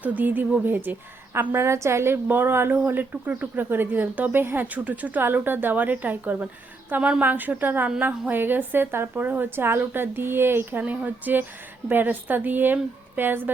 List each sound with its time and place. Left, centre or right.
0.0 s a woman's voice: right